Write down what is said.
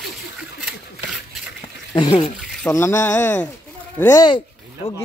సున్నమే రే.